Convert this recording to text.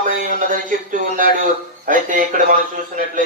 ఉన్నదని చెప్తూ ఉన్నాడు. అయితే ఇక్కడ మనం చూసినట్లయితే.